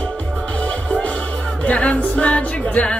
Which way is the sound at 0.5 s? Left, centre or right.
Left.